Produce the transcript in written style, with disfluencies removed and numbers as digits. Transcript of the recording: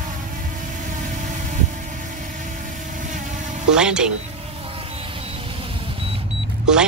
Landing.